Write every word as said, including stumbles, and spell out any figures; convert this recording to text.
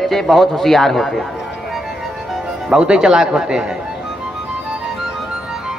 बच्चे बहुत होशियार होते हैं, बहुत ही चालाक होते हैं।